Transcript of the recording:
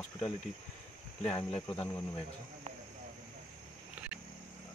हस्पिटालिटीले हामीलाई प्रदान गर्नुभएको छ।